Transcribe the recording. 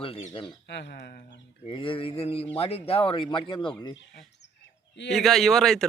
ಇದನ್ನು. ಹಾಂ ಹಾಂ ಇದನ್ನ ಈಗ ಮಾಡಿದ್ದ ಅವ್ರು ಈಗ ಮಾಡ್ಕೊಂಡು ಹೋಗ್ಲಿ. ಈಗ ಯುವ ರೈತರು.